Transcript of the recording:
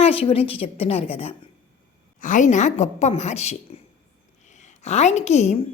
మహర్షి గురించి చెప్తున్నారు కదా, ఆయన గొప్ప మహర్షి. ఆయనకి